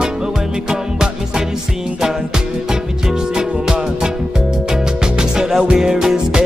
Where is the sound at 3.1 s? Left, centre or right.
Centre.